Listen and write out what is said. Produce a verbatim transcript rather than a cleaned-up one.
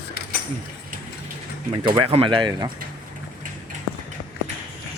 อืม มันก็แวะเข้ามาได้เลยเนาะ